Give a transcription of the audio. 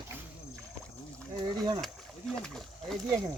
Ready হয় না, ready এখানে।